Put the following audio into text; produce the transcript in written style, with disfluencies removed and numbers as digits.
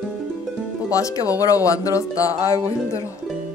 뭐 맛있게 먹으라고 만들었다. 아이고 힘들어.